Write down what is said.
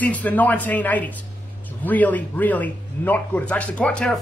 Since the 1980s. It's really, really not good. It's actually quite terrifying.